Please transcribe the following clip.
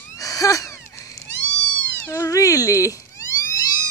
Really?